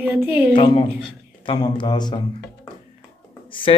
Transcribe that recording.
Tamam. Tamam, daha sonra. S.